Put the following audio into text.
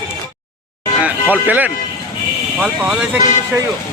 হ্যাঁ, ফল পেলেন? ফল পাওয়া যাচ্ছে, কিন্তু সেই।